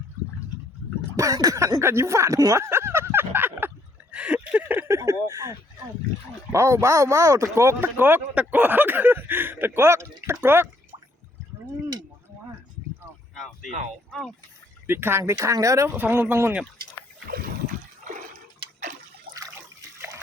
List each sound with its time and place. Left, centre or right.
1.1 s speech: right
2.6 s a sound: right
4.1 s a sound: centre
4.9 s speech: right
7.9 s speech: right
13.3 s a sound: centre
14.1 s speech: centre
14.8 s speech: right
15.2 s speech: right
16.0 s speech: right